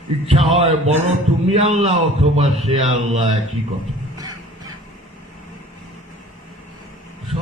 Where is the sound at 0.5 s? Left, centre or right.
Centre.